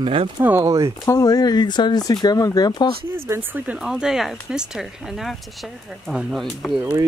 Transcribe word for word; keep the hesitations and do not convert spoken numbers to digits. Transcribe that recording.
Nap. Holly. Holly, are you excited to see Grandma and Grandpa? She has been sleeping all day. I've missed her, and now I have to share her. Oh, no, you do. We